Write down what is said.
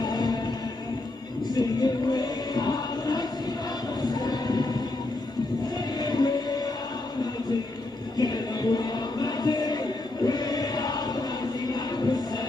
Singing we are 99%. Singing we are 90, together we are mighty. We are the 99%.